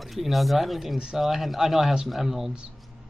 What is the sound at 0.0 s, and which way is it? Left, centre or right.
Speech, centre.